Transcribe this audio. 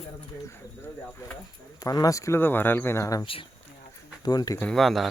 50 kilo तर भरायला पाहिजे आरामशीर. दोन ठिकाणी बांधा.